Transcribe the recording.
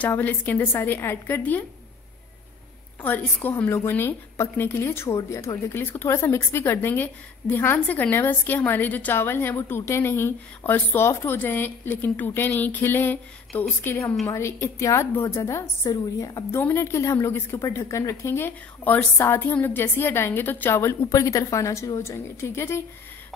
चावल इसके अंदर सारे ऐड कर दिए और इसको हम लोगों ने पकने के लिए छोड़ दिया थोड़ी देर के लिए। इसको थोड़ा सा मिक्स भी कर देंगे, ध्यान से करना है बस कि हमारे जो चावल हैं वो टूटे नहीं और सॉफ्ट हो जाएं, लेकिन टूटे नहीं, खिलें। तो उसके लिए हमारी एहतियात बहुत ज़्यादा ज़रूरी है। अब 2 मिनट के लिए हम लोग इसके ऊपर ढक्कन रखेंगे और साथ ही हम लोग जैसे ही हटाएंगे तो चावल ऊपर की तरफ आना शुरू हो जाएंगे, ठीक है जी।